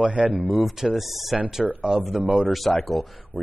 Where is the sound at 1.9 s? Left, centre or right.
Right.